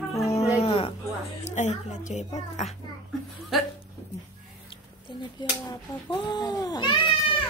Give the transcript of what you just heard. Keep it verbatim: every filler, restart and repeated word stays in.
哎，来就一包啊。在那边啊，宝宝。